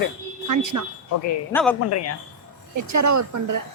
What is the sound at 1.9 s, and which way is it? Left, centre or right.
Speech, left.